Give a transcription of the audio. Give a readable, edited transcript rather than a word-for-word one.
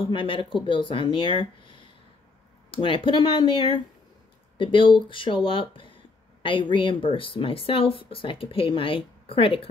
My medical bills on there. When I put them on there, the bill will show up. I reimburse myself so I can pay my credit card.